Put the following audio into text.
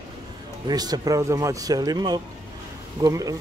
Vi ste pravo domaćica, jel ima